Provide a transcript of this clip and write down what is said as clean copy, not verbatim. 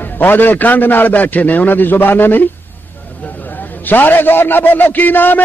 اور جیہڑے کندھ نال بیٹھے نیں، اوہناں دی زباناں نہیں؟ سارے زور نال بولو، کی نام؟